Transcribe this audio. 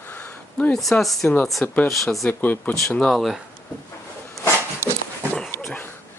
Ну і ця стіна — це перша, з якої починали.